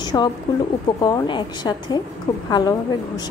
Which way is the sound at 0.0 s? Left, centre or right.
Centre.